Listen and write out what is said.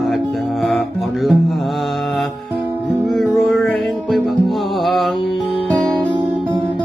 จะอ่อนล้า หรือโรยแรงไปบ้าง